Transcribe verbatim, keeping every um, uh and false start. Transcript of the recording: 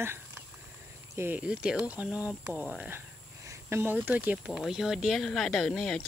Chị ư tiểu khó nó bỏ nó mỗi tôi chỉ bỏ vô đĩa lại đợi này.